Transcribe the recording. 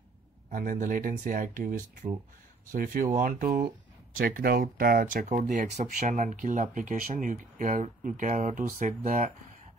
And then the latency active is true. So if you want to check out the exception and kill application, you can have to set the